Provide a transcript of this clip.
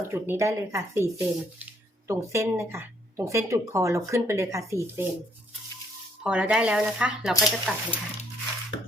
จุดนี้ได้เลยค่ะ4 เซน ตรงเส้นนะคะตรงเส้นจุดคอเราขึ้นไปเลยค่ะ4 เซน พอเราได้แล้วนะคะ เราก็จะตัดเลยค่ะ